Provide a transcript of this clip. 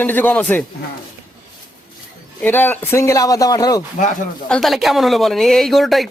কম আছে। হ্যাঁ। এটা সিঙ্গেল আবার দাম 18। ভাই, 18 দাম। আচ্ছা, তাহলে কেমন হলো বলেন এই গরুটা?